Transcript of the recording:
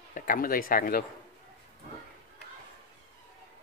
Sẽ cắm cái dây sạc vô.